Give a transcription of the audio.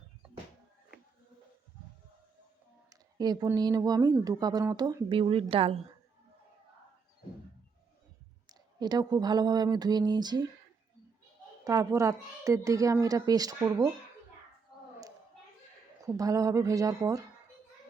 এরপর নিয়ে নেব আমি 2 কাপের মতো বিউলির ডাল। এটাও খুব ভালোভাবে আমি ধুয়ে নিয়েছি। তারপর রাতের দিকে আমি এটা পেস্ট করব খুব ভালোভাবে ভেজার পর।